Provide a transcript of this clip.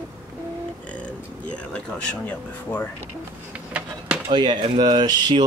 And yeah, like I was showing you before. Oh yeah, and the shield.